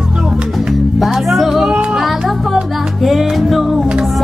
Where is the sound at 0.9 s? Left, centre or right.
Centre.